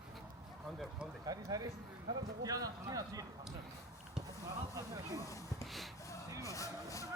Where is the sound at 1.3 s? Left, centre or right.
Centre.